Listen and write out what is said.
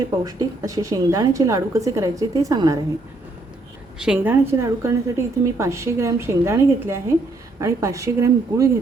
पौष्टिक असे शेंगदाण्याचे लाडू कसे करायचे ते सांगणार आहे. शेंगदाण्याचे लाडू करण्यासाठी इथे मी 500 ग्रॅम शेंगदाणे घेतले आहे आणि 500 ग्रॅम गूळ घेतले.